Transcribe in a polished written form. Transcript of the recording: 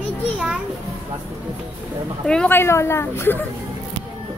Sabi mo kay Lola.